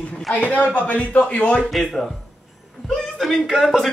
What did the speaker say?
Aquí tengo el papelito y voy. Listo. Ay, este me encanta, soy